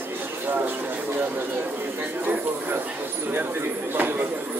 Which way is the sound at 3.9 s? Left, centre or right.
Right.